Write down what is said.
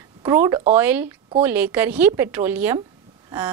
Crude oil को लेकर ही petroleum.